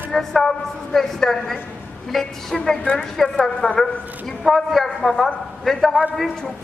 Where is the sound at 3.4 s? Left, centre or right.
Centre.